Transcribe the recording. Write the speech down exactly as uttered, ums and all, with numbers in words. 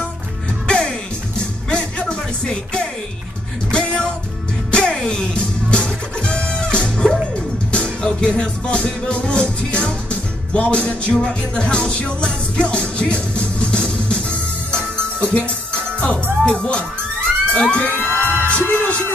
Hey, man, everybody say, hey, man, hey. Woo. Okay, hands for people, look here. While we got you right in the house, yo, let's go, yeah. Okay, oh, hey, one. Okay.